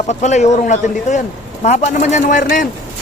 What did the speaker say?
Dapat pala iurong natin dito yan. Mahaba naman yan, wire na yan.